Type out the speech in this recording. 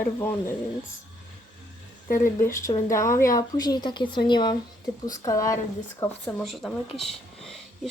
Czerwony, więc te ryby jeszcze będę omawiała. Później takie, co nie mam, typu skalary, dyskowce, może tam jakieś.